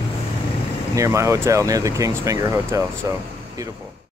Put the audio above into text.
Near my hotel, near the King's Finger Hotel. So beautiful.